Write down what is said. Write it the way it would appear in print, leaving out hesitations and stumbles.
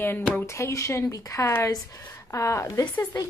In rotation because this is the